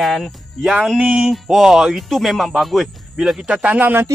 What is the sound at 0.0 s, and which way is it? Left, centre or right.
Speech, centre.